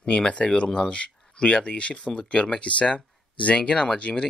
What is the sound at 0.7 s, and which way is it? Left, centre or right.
Speech, left.